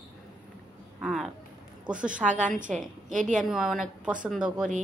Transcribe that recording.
আর কচু শাক আনছে, এটি আমি অনেক পছন্দ করি।